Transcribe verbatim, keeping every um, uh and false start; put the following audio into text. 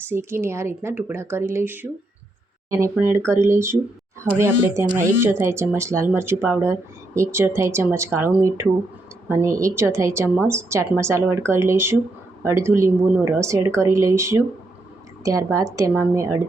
શેકીને આ રીતના ટુકડા કરી લઈશું. એને પણ એડ કરી લઈશું. હવે આપણે તેમાં એક ચોથાઈ ચમચ લાલ મરચું પાવડર, એક ચોથાઈ ચમચ કાળું મીઠું અને એક ચોથાઈ ચમચ ચાટ મસાલો એડ કરી લઈશું. અડધું લીંબુનો રસ એડ કરી લઈશું. ત્યારબાદ તેમાં મેં.